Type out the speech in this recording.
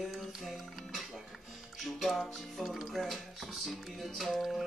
Things like a shoebox of photographs with sepia tone.